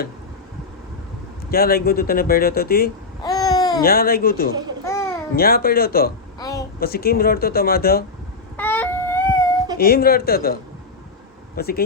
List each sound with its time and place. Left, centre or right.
1.5 s speech: left
3.2 s babbling: centre
3.8 s speech: left
4.9 s babbling: centre
5.4 s speech: left
6.4 s a sound: centre
6.7 s speech: left
8.5 s a sound: centre
9.7 s speech: left